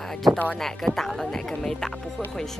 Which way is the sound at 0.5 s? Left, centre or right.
Centre.